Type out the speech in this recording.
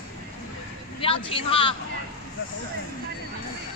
不要停哈。